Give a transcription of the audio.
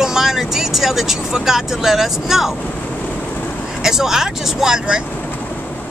Minor detail that you forgot to let us know. And so I'm just wondering,